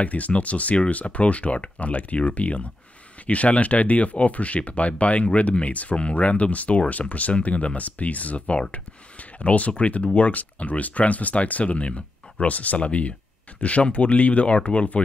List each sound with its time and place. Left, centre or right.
0.0 s speech: left
12.7 s speech: left